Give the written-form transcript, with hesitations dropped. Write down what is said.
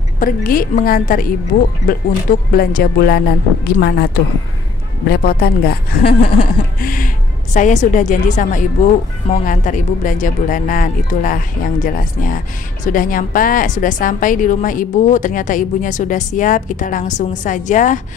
Pergi mengantar ibu untuk belanja bulanan. Gimana tuh? Belepotan nggak? Saya sudah janji sama ibu mau ngantar ibu belanja bulanan, itulah yang jelasnya. Sudah nyampe, sudah sampai di rumah ibu, ternyata ibunya sudah siap. Kita langsung saja.